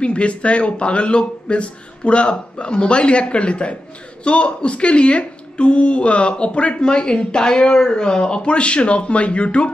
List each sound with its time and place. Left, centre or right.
0.0 s speech: left
6.8 s speech: left